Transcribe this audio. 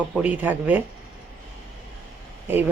ওপরেই থাকবে।